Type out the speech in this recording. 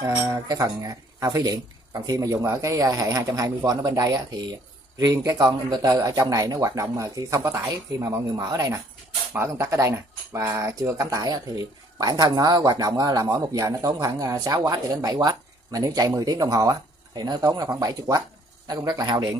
cái phần hao phí điện. Còn khi mà dùng ở cái hệ 220V ở bên đây á, thì riêng cái con inverter ở trong này nó hoạt động mà khi không có tải, khi mà mọi người mở đây nè, mở công tắc ở đây nè và chưa cắm tải á, thì bản thân nó hoạt động á, là mỗi một giờ nó tốn khoảng 6W cho đến 7W, mà nếu chạy 10 tiếng đồng hồ á, thì nó tốn là khoảng 70W, nó cũng rất là hao điện.